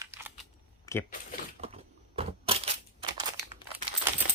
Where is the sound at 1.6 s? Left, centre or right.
Centre.